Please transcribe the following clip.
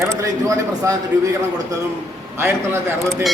കേരളത്തിലെ യുക്തിവാദി പ്രസ്ഥാനത്തിന് രൂപീകരണം കൊടുത്തതും 1967.